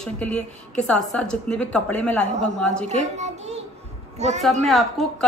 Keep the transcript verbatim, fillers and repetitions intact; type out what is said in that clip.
के लिए के साथ साथ जितने भी कपड़े मैं लाई हूँ भगवान जी के, वो सब मैं आपको कल।